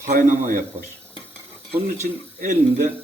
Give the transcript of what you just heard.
Kaynama yapar. Bunun için elinde.